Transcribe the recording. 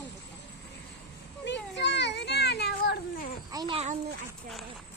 അതിനാ കൊടുന്ന് അതിനാ ഒന്ന് അച്ഛനെ.